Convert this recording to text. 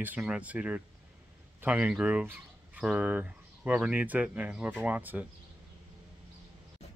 Eastern Redcedar tongue and groove for whoever needs it and whoever wants it.